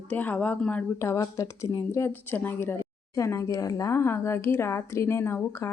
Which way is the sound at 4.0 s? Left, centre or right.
Left.